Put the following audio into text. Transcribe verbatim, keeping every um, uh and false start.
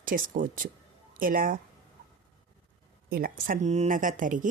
చేసుకోవచ్చు. ఎలా? ఇలా సన్నగా తరిగి.